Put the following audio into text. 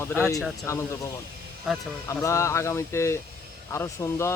আমাদের এই আনন্দ ভ্রমণ। আচ্ছা। আমরা আগামীতে আরো সুন্দর।